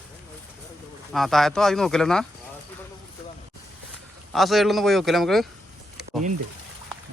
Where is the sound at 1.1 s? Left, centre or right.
Centre.